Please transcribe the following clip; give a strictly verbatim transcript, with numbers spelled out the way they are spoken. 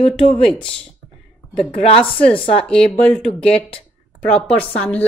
Due to which the grasses are able to get proper sunlight.